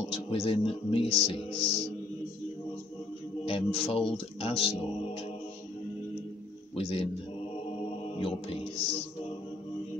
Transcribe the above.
Within me cease. Enfold us, Lord, within your peace.